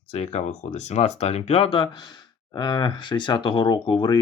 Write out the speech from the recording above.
Це яка виходить? 17-та Олімпіада 60-го року в